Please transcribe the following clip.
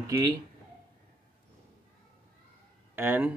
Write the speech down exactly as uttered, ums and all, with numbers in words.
K N.